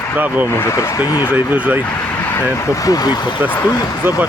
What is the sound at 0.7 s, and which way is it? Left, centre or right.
Speech, left.